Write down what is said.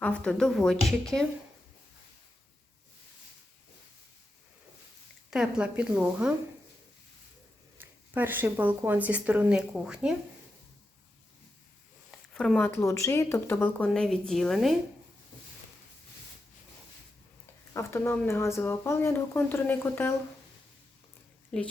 Автодоводчики, тепла підлога, перший балкон зі сторони кухні, формат лоджії, тобто балкон не відділений, автономне газове опалення, двоконтурний котел.